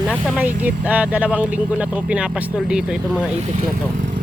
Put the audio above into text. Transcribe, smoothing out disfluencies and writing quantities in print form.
Nasa mahigit 2 linggo na itong pinapastol dito itong mga itik na to.